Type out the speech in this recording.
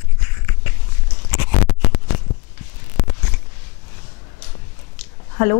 Hello.